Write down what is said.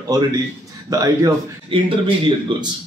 already, the idea of intermediate goods.